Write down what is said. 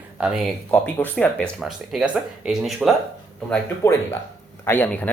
আমি কপি করছি আর পেস্ট মারছি, ঠিক আছে? এই জিনিসগুলো তোমরা একটু পড়ে নিবা, তাই আমি এখানে।